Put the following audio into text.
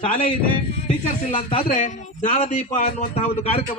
ಶಾಲೆ ಇದೆ, ಟೀಚರ್ಸ್ ಇಲ್ಲ ಅಂತಾದ್ರೆ ಜ್ಞಾನದೀಪ ಅನ್ನುವಂತಹ ಒಂದು ಕಾರ್ಯಕ್ರಮ.